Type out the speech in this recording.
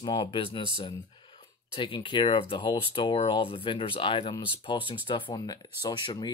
Small business and taking care of the whole store, all the vendors' items, posting stuff on social media.